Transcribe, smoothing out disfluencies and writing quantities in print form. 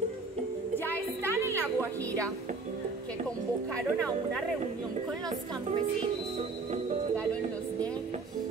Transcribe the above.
Ya están en La Guajira, que convocaron a una reunión con los campesinos. Llegaron los negros,